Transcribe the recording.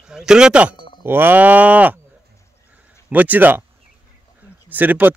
들어갔다. 와, 멋지다. Three putt.